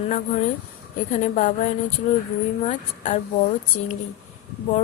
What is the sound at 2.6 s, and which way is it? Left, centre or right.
Speech, left.